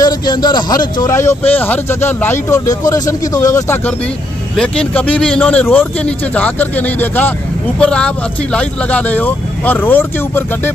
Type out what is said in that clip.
के अंदर हर चौराहों पे हर जगह लाइट और डेकोरेशन की तो व्यवस्था कर दी, लेकिन कभी भी इन्होंने रोड के नीचे जा कर के नहीं देखा। ऊपर आप अच्छी लाइट लगा रहे हो और रोड के ऊपर गड्ढे।